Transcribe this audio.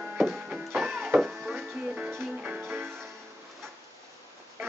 And kick for kid, king, and kiss.